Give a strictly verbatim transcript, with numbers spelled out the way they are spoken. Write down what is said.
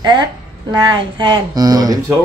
Eight, nine, ten. Ừ. Rồi điểm số.